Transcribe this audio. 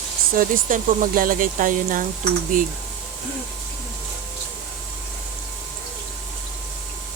So this time po maglalagay tayo ng tubig.